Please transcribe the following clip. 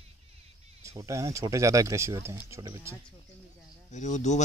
छोटा है ना, छोटे ज़्यादा एग्रेसिव होते हैं, छोटे बच्चे। वो दो।